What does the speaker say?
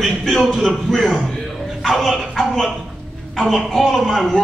Be filled to the brim. I want all of my work.